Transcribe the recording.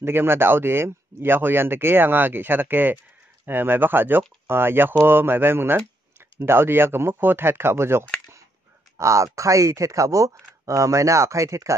Dakemna da·ode iako ian dake anga ge·sa dake maiba ka·jok, iako maiba mingna. Da·ode ia gimikko tight ka·bojok. A·kai tight ka·bo, maina a·kai tight ka·.